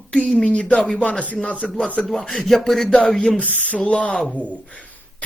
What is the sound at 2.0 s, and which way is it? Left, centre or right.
Speech, centre.